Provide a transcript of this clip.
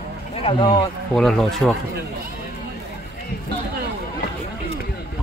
Paul a hlawh chhuak.